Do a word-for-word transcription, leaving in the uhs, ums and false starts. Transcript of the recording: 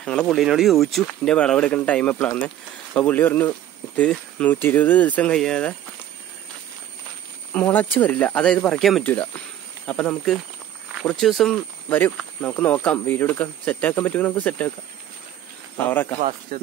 ഞങ്ങളെ പുള്ളിനോട് ചോദിച്ചു ഇതിന്റെ വിളവെടുക്കുന്ന ടൈം എപ്പോഴാന്ന്. അപ്പൊ പുള്ളി പറഞ്ഞു ഇത് നൂറ്റി ഇരുപത് ദിവസം കഴിയാതെ മുളച്ച് വരില്ല, അതായത് പറിക്കാൻ പറ്റൂല. അപ്പൊ നമുക്ക് കുറച്ച് ദിവസം വരും, നമുക്ക് നോക്കാം, വീഡിയോ എടുക്കാം, സെറ്റാക്കാൻ പറ്റുമെങ്കിൽ നമുക്ക് സെറ്റാക്കാം. പവറൊക്കെ.